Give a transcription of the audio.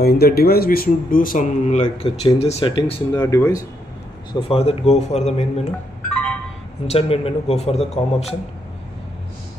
In the device we should do some like changes settings in the device. So for that, go for the main menu. Inside main menu, go for the com option.